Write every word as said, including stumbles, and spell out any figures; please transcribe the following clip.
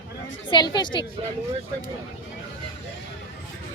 Selfie stick.